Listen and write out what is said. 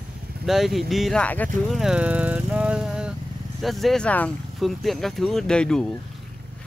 Đây thì đi lại các thứ là nó rất dễ dàng, phương tiện các thứ đầy đủ.